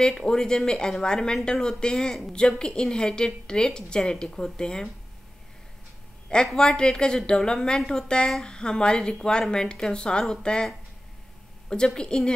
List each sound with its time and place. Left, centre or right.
0.0 s speech: centre
6.2 s speech: centre
11.7 s speech: centre